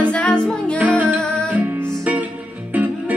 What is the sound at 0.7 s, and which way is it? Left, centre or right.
Music, right.